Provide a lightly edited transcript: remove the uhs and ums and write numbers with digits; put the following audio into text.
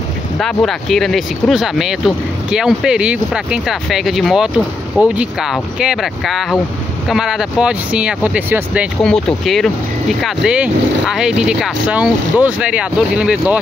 Da buraqueira nesse cruzamento, que é um perigo para quem trafega de moto ou de carro. Quebra carro, camarada, pode sim acontecer um acidente com o motoqueiro. E cadê a reivindicação dos vereadores de Limoeiro do Norte?